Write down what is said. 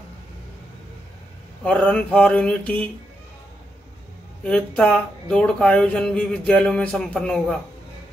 और run for unity एकता दौड़ का आयोजन भी विद्यालयों में संपन्न होगा।